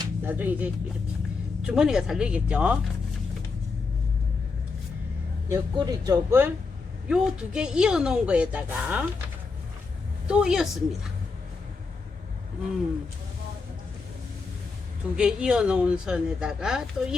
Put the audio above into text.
나중에 이제 이렇게 주머니가 달리겠죠. 옆구리 쪽을 요 두 개 이어 놓은 거에다가 또 이었습니다. 두 개 이어 놓은 선에다가 또.